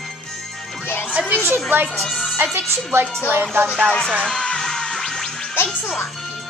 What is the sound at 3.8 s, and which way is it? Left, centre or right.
Speech, centre.